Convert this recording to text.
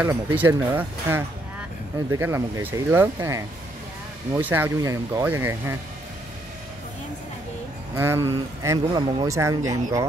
Là một thí sinh nữa ha. Dạ. Với tư cách là một nghệ sĩ lớn chẳng hạn. Dạ. Ngôi sao trong nhà vọng cổ chẳng hạn ha. Còn em sẽ là gì? Em cũng là một ngôi sao trong nhà vọng cổ.